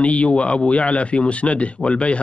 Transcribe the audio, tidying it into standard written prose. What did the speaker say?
وأبو يعلى في مسنده، والبيهقي.